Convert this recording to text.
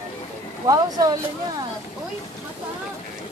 Wow, solo niya. Uy, basa.